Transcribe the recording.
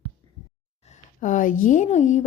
ಏನು ಈ.